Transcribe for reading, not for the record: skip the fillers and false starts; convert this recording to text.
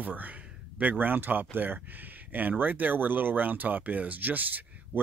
Big Roundtop there. And right there where Little Roundtop is, just where